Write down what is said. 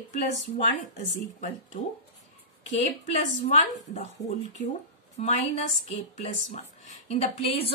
Plus 1 is equal to k plus 1 the whole cube minus k plus 1. In the place